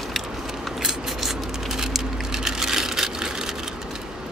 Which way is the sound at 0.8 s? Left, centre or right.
Centre.